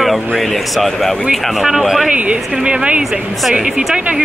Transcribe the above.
We are really excited about it. We cannot wait. It's going to be amazing. So if you don't know who